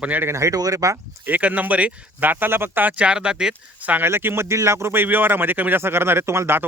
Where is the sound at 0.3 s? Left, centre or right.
Right.